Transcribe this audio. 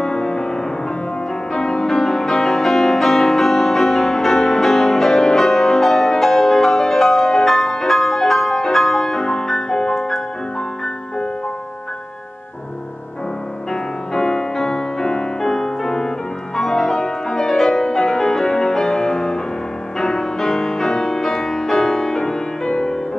(no speech)